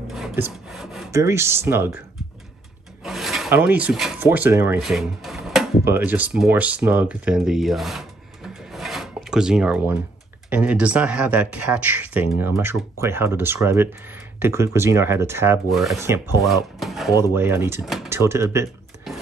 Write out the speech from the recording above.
It's very snug. I don't need to force it in or anything, but it's just more snug than the Cuisinart one. And it does not have that catch thing. I'm not sure quite how to describe it. The Cuisinart had a tab where I can't pull out all the way. I need to tilt it a bit.